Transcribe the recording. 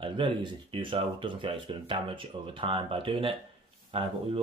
Really easy to do so, doesn't feel like it's going to damage over time by doing it. But we will.